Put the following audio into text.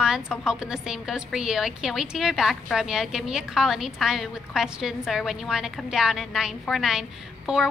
So I'm hoping the same goes for you. I can't wait to hear back from you. Give me a call anytime with questions or when you want to come down at 949-4.